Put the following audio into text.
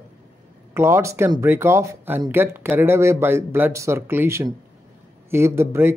Clots can break off and get carried away by blood circulation. If the break